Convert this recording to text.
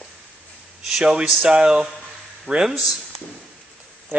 Shelby style rims.